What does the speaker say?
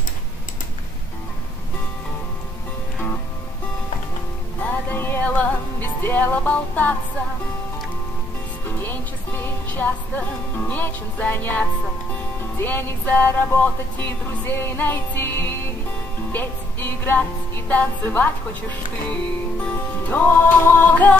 Надоело без дела болтаться, в студенчестве часто нечем заняться, денег заработать и друзей найти, петь, играть и танцевать хочешь ты. Много.